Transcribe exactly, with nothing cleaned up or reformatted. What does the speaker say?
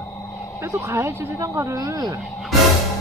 뺏어 가야지, 세 장가를.